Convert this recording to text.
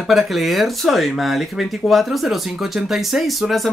Para creer, soy Malik240586, una.